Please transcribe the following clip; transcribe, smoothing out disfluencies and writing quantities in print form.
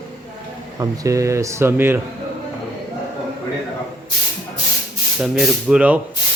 आमचे समीर गुरव.